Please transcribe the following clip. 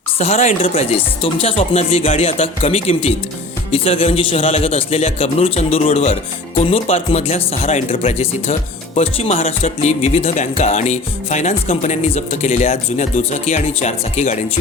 सहारा enterprises, तुमच्या स्वप्नातली गाडी आता कमी किमतीत. इचलकरंजी शहरालगत असलेल्या कबनूर चंदूर रोडवर कोन्नूर पार्कमधल्या सहारा एंटरप्राइजेस इथं पश्चिम महाराष्ट्रातली विविध बँका आणि फायनान्स कंपन्यांनी जप्त केलेल्या जुन्या दुचाकी आणि चारचाकी गाड्यांची.